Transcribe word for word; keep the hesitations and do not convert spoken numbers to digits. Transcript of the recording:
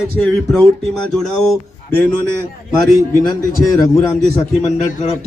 છે એવી પ્રવૃત્તિમાં જોડાવો. બહેનોને મારી વિનંતી છે રઘુરામજી સખી મંડળ તરફથી.